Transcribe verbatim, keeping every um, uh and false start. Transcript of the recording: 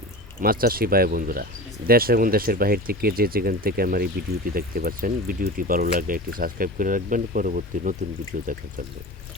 মাছ চাষি ভাই বন্ধুরা, দেশ এবং দেশের বাহির থেকে যে যেখান থেকে আমার এই ভিডিওটি দেখতে পাচ্ছেন, ভিডিওটি ভালো লাগলে একটি সাবস্ক্রাইব করে রাখবেন পরবর্তী নতুন ভিডিও দেখার জন্য।